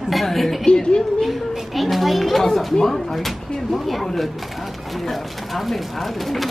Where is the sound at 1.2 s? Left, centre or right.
Centre.